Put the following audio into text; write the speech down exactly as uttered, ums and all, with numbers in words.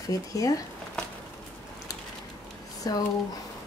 Fit here. So.